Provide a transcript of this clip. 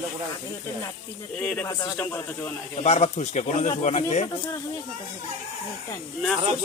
বারবার থুসকে কোনো যে শুবা নাকে। না।